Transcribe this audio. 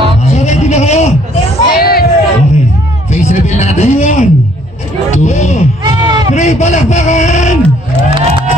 So ready na kayo? Okay. Face reveal natin. 1, 2, 3, palakpakan!